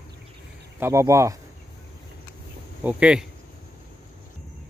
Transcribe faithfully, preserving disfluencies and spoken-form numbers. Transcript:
Tak apa-apa. Oke.